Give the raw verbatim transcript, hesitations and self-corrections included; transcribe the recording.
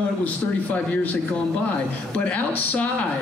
It was thirty-five years had gone by, but outside.